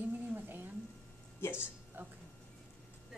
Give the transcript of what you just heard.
You meeting with Ann? Yes. Okay.